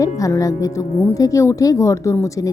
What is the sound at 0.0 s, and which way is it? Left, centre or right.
Speech, left.